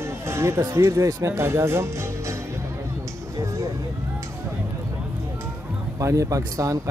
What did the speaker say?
ये तस्वीर जो है इसमें क़ायद-ए-आज़म बानी पाकिस्तान।